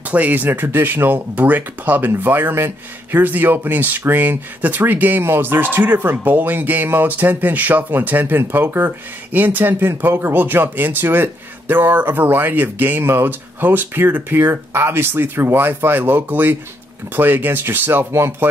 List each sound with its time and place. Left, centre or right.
0.1 s speech: right
18.1 s speech: right